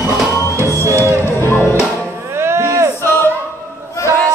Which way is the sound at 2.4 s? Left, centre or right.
Right.